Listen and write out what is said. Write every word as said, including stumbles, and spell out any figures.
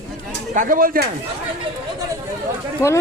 কাকে বলছেন? বলুন।